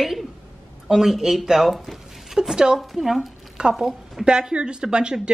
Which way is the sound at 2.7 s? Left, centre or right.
Centre.